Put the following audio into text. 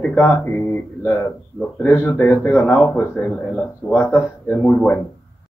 Y los precios de este ganado pues en las subastas es muy bueno.